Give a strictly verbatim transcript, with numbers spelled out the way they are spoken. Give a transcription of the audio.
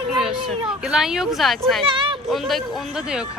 Korkmuyorsun. Yılan yok zaten. Onda onda da yok.